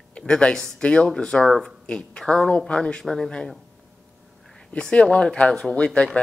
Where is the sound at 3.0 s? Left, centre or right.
Centre.